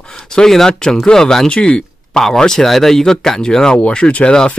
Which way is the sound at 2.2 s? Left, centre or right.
Centre.